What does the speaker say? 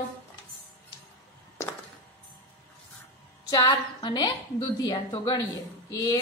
4 અને દુધિયા. તો ગણીએ. 1.